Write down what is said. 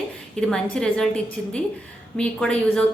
ఇది మంచి రిజల్ట్ ఇచ్చింది, మీకు కూడా యూజ్ అవుతుంది.